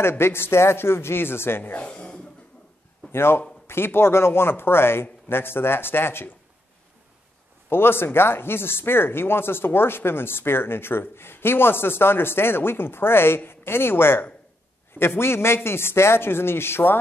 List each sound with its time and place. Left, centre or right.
0.0 s speech: left
1.6 s speech: left
3.1 s a man's voice: left
7.7 s speech: left